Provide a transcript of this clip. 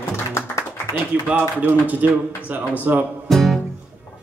Thank you, Bob, for doing what you do, setting all this up.